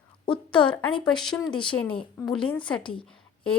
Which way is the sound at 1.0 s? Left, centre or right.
Centre.